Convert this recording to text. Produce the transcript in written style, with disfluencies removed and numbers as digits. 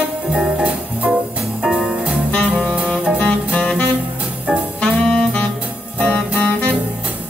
(no speech)